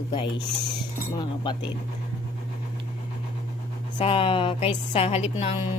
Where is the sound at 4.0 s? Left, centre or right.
Left.